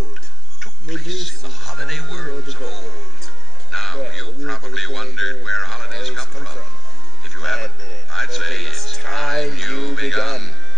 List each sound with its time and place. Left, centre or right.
0.6 s speech: centre
3.7 s a sound: centre
7.2 s music: centre